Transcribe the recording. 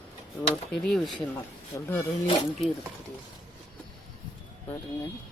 இது ஒரு பெரிய விஷயந்தான். எல்லாராலையும் முடியறது கிடையாது. பாருங்க.